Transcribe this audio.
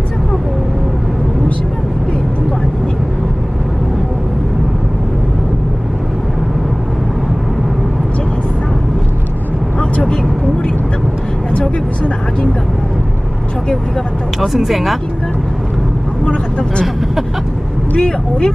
착하고 너무 심하게 이쁜 거 아니니? 이제 됐어. 아, 저기 봉우리 있다. 야, 저게 무슨 악인가 봐. 저게 우리가 갔다 온 어승생악? 악인가? 아무거나 갖다 붙여. 우리 어린.